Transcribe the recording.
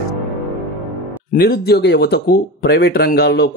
నిరుద్యోగ యువతకు ప్రైవేట్ రంగాల్లో.